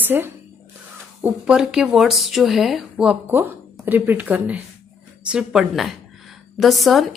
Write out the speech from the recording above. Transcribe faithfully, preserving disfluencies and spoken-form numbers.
से ऊपर के वर्ड्स जो है वो आपको रिपीट करने हैं, सिर्फ पढ़ना है। The sun.